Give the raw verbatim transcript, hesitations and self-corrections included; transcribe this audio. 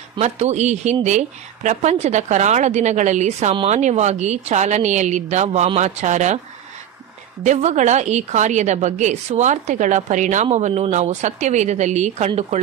ಮತ್ತು ಈ ಹಿಂದೆ ಪ್ರಪಂಚದ ಕರಾಳ ದಿನಗಳಲ್ಲಿ ಸಾಮಾನ್ಯವಾಗಿ ಚಾಲನೆಯಲ್ಲಿದ್ದ ವಾಮಾಚಾರ, ದೆವ್ವಗಳ ಈ ಕಾರ್ಯದ ಬಗ್ಗೆ ಸುವಾರ್ತೆಗಳ ಪರಿಣಾಮವನ್ನು ನಾವು ಸತ್ಯವೇದದಲ್ಲಿ ಕಂಡುಕೊಳ್ಳ.